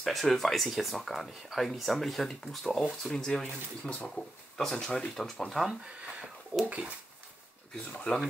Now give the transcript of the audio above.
Special weiß ich jetzt noch gar nicht. Eigentlich sammle ich ja die Booster auch zu den Serien. Ich muss mal gucken. Das entscheide ich dann spontan. Okay. Wir sind noch lange